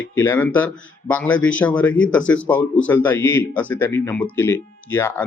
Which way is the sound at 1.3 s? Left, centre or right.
Left.